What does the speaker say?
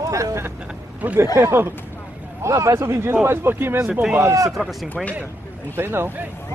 Fudeu. Não, parece o Vin Diesel, mas um pouquinho menos bombado. Você troca 50? Não tem não.